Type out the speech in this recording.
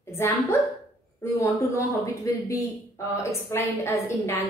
Example, do you want to know how it will be explained as indangible?